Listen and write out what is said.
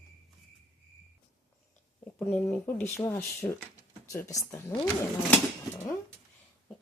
ఇప్పుడు నేను మీకు డిష్ వాష్ చూపిస్తాను ఎలా వాడతారో.